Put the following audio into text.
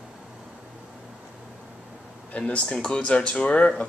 And this concludes our tour of